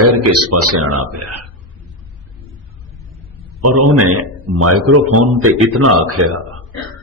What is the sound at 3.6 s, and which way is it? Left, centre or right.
A man's voice, right.